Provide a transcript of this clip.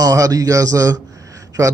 How do you guys try